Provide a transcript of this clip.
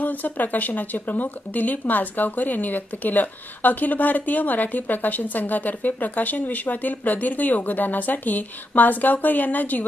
प्रकाशनाचे प्रमुख दिलीप माजगावकर यांनी व्यक्त केलं. अखिल भारतीय मराठी प्रकाशन संघातर्फे प्रकाशन विश्वातील प्रदीर्घ योगदानासाठी माजगावकर यांना जीवन.